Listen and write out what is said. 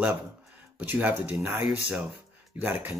Level. But you have to deny yourself. You got to